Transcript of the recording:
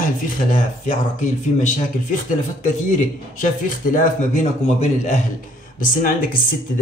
في خلاف، في عراقيل، في مشاكل، في اختلافات كثيرة. شايف في اختلاف ما بينك وما بين الأهل، بس هنا عندك الست.